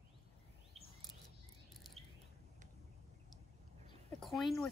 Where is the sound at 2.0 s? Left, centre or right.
Centre.